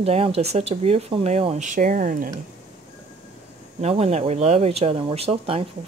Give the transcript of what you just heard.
Down to such a beautiful meal and sharing and knowing that we love each other, and we're so thankful.